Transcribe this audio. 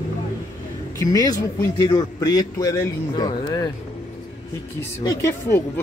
Que mesmo com o interior preto, ela é linda. Não, ela é riquíssima. É que é fogo.